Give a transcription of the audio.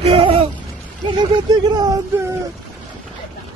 Guarda quanto è grande!